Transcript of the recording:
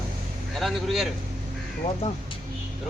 ఎలా ఉంది గురుగారు? చూద్దాం.